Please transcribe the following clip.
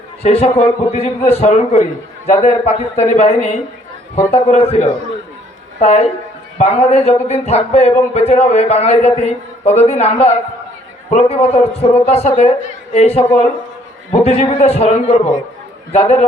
সেই সকল বুদ্ধিজীবীদের স্মরণ করি যাদের পাকিস্তানি বাহিনী হত্যা করেছিল। তাই বাংলাদেশ যতদিন থাকবে এবং বেঁচে রবে বাঙালি জাতি, ততদিন আমরা প্রতি বছর শ্রদ্ধার সাথে এই সকল বুদ্ধিজীবীদের স্মরণ করব যাদের।